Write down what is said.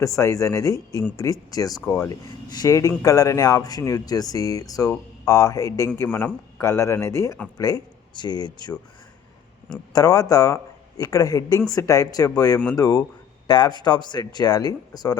Size అనేది increase చేసుకోవాలి. Shading colour అనే ఆప్షన్ యూజ్ చేసి సో ఆ హెడ్డింగ్కి మనం కలర్ అనేది అప్లై చేయొచ్చు. తర్వాత ఇక్కడ హెడ్డింగ్స్ టైప్ చేయబోయే ముందు tab stop set చేయాలి. సో.